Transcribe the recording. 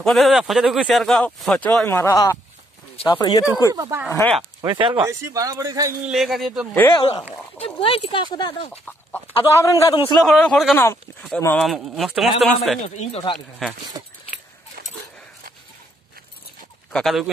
ᱚᱠᱚᱭ ᱫᱚ ᱯᱷᱚᱪᱚ ᱫᱚ ᱥᱮᱭᱟᱨ ᱠᱚᱣᱟ, ᱯᱷᱚᱪᱚ ᱢᱟᱨᱟ᱾ ᱛᱟᱨᱯᱚᱨᱮ ᱤᱭᱟᱹ ᱛᱩᱠᱩᱡ᱾ ᱦᱮᱸ, ᱵᱟᱹᱧ ᱥᱮᱭᱟᱨ ᱠᱚᱣᱟ᱾ ᱵᱮᱥᱤ ᱵᱟᱲᱟᱵᱟᱲᱤ ᱠᱷᱟᱡ ᱤᱧ ᱞᱟᱹᱭ ᱠᱟᱫᱮᱭᱟ ᱛᱚ᱾ ᱵᱟᱹᱧ ᱪᱤᱠᱟ ᱠᱟᱫᱟ ᱟᱫᱚ᱾ ᱟᱫᱚ ᱟᱢ ᱨᱮᱱ ᱠᱟᱱ ᱫᱚ ᱢᱩᱥᱞᱟᱹ ᱦᱚᱲ ᱠᱟᱱᱟᱢ᱾ ᱢᱚᱥᱛᱮ, ᱢᱚᱥᱛᱮ, ᱢᱚᱥᱛᱮ᱾ ᱤᱧ ᱚᱴᱟᱜ ᱞᱮᱠᱟ᱾ ᱦᱮᱸ᱾ ᱠᱟᱠᱟ ᱫᱚ᱾